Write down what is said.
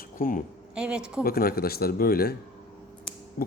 Kum mu? Evet, kum. Bakın arkadaşlar böyle. Bu